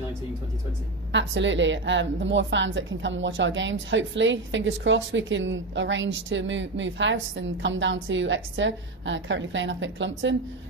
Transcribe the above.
2019-2020? Absolutely. The more fans that can come and watch our games, hopefully, fingers crossed, we can arrange to move house and come down to Exeter, currently playing up at Cullompton.